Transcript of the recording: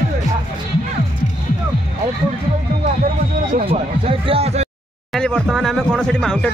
ବର୍ତ୍ତମାନ ଆମେ କ'ଣ ସେଠି ମାଉଣ୍ଟେନ୍।